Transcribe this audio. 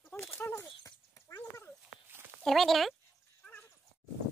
వెళ్ళిపోయిందినా?